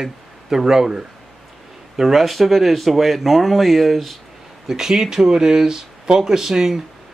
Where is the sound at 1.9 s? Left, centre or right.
Centre.